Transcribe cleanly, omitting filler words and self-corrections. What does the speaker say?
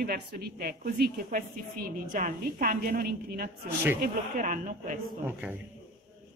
Verso di te, così che questi fili gialli cambiano l'inclinazione e bloccheranno questo. Ok.